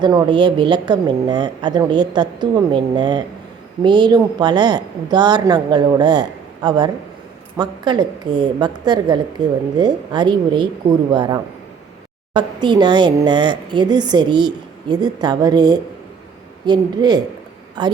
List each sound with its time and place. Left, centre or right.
0.0 s speech: centre